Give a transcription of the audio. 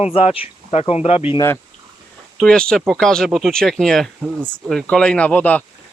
Taką drabinę. Tu jeszcze pokażę, bo tu cieknie kolejna woda.